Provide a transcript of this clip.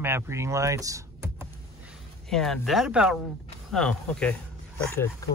Map reading lights. And that about, oh, okay. About to go.